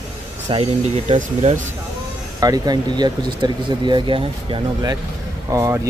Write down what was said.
Side indicators, mirrors. गाड़ी का interior कुछ इस तरीके से दिया गया है, पियानो ब्लैक। और ये।